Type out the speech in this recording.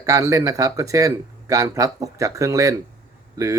การเล่นนะครับก็เช่น การพลัดตกจากเครื่องเล่น หรือ